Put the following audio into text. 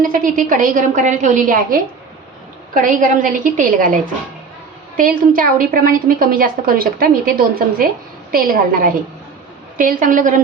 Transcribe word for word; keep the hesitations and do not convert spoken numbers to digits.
इथे कढई गरम करायला ठेवलेली आहे. कढई गरम झाली की तेल घालायचं. तेल तुमच्या आवडीप्रमाणे तुम्ही कमी जास्त करू शकता. मी इथे दोन चमचे तेल घालणार आहे. तेल चांगलं गरम.